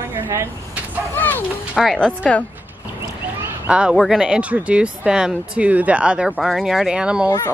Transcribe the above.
On your head. All right, let's go. We're going to introduce them to the other barnyard animals a